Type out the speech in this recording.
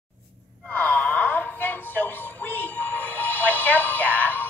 Aw, that's so sweet. What's up, Doc?